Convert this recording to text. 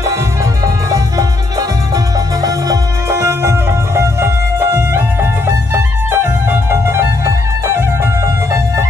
(no speech)